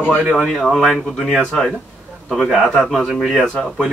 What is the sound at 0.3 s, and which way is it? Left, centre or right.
A man's voice, centre.